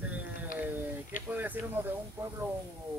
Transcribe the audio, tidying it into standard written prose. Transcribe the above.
¿Qué puede decir uno de un pueblo?